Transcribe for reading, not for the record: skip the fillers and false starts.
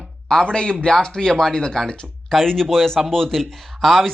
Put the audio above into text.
അവിടെയും രാഷ്ട്രീയ മാന്യത കാണിച്ചു. കഴിഞ്ഞു പോയ സംഭവത്തിൽ ആവശ്യം.